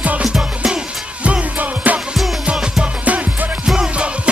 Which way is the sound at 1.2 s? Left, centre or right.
Right.